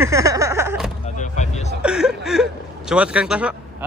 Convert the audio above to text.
Another 5 years. Cuba tekan kelas, Pak.